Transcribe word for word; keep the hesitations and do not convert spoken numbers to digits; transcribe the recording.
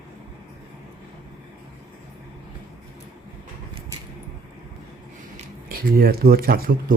เคลียร์ตัวจักรทุกตัว